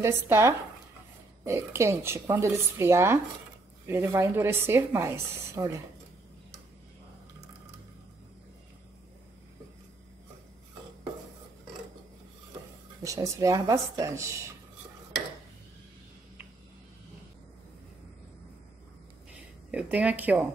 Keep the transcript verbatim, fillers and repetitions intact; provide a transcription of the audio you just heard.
Está é, quente. Quando ele esfriar, ele vai endurecer mais, olha. Deixar esfriar bastante. Eu tenho aqui, ó,